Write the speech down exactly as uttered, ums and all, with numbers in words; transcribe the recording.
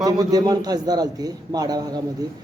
ते विद्यमान खासदार आलते माढा भागामध्ये.